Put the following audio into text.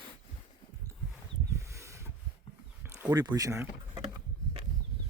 꼬리 보이시나요?